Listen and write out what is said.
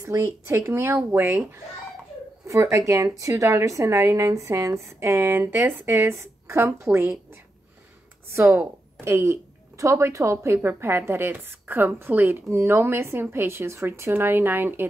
Take Me Away for, again, $2.99, and this is complete. So a 12 by 12 paper pad that it's complete, no missing pages, for $2.99.